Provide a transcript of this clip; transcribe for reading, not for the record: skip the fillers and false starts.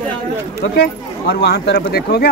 Okay, और वहाँ तरफ देखोगे।